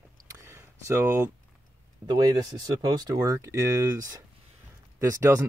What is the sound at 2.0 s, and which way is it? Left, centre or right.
Speech, right.